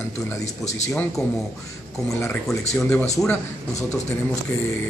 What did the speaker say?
Tanto en la disposición como en la recolección de basura. Nosotros tenemos que